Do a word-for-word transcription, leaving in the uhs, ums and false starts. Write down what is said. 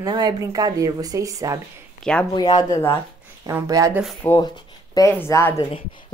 Não é brincadeira, vocês sabem que a boiada lá é uma boiada forte, pesada, né?